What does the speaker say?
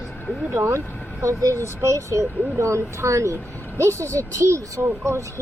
Udon, because there's a space here, Udon Thani. This is a T, so it goes here.